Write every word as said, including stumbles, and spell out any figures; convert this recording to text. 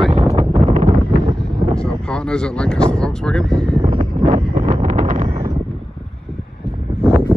It's our partners at Lancaster Volkswagen.